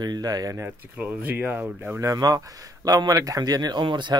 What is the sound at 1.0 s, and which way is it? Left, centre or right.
Speech, right.